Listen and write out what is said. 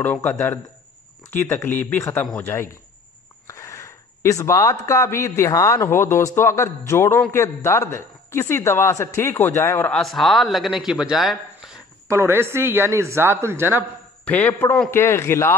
जोड़ों का दर्द की तकलीफ भी ख़त्म हो जाएगी। इस बात का भी ध्यान हो दोस्तों, अगर जोड़ों के दर्द किसी दवा से ठीक हो जाए और असहाल लगने की बजाय प्लूरेसी यानी ज़ातुल जनब फेफड़ों के गिलाफ।